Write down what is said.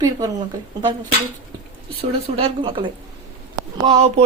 இருக்கு பாருங்க மக்களே. பாருங்க, சுட சுட சுட இருக்கு மக்களே. மாவு.